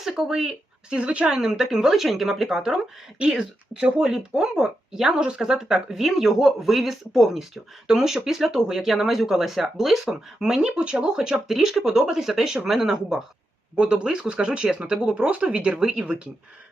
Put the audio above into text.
Персиковий, зі звичайним таким величеньким аплікатором. І з цього lip combo я можу сказати так, він його вивіз повністю. Тому що після того, як я намазюкалася блиском, мені почало хоча б трішки подобатися те, що в мене на губах. Бо до блиску, скажу чесно, це було просто відірви і викинь.